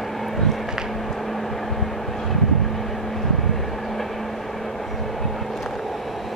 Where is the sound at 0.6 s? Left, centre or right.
Centre.